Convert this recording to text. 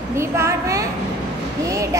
D part में ही।